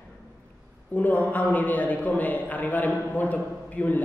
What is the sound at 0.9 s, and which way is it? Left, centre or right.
A man's voice, left.